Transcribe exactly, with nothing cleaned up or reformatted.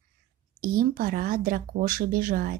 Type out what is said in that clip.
Им пора от дракоши бежать.